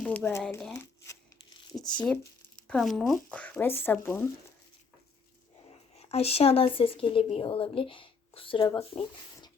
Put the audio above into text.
Bu böyle. İçi pamuk ve sabun. Aşağıdan ses gelebiliyor olabilir. Kusura bakmayın.